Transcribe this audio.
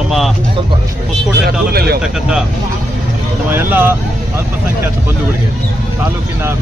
ನಮ್ಮ ಹೊಸಕೋಟೆ ತಾಲೂಕಲ್ಲಿರ್ತಕ್ಕಂಥ ನಮ್ಮ ಎಲ್ಲ ಅಲ್ಪಸಂಖ್ಯಾತ ಬಂಧುಗಳಿಗೆ ತಾಲೂಕಿನ.